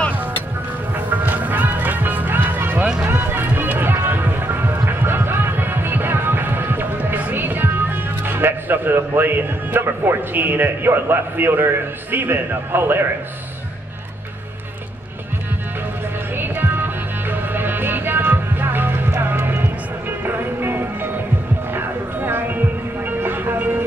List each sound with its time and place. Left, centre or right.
0.9 s music: right
2.8 s music: centre
3.1 s music: right
7.3 s speech: right
16.3 s music: right